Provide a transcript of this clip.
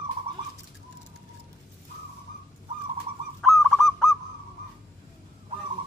(no speech)